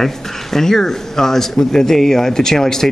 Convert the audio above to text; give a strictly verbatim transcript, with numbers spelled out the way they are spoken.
And here, uh, they, uh, at the Chain Lake State.